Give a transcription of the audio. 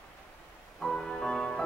(no speech)